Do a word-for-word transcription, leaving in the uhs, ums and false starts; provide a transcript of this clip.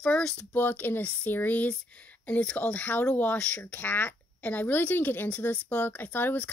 First book in a series, and it's called How to Wash Your Cat. And I really didn't get into this book. I thought it was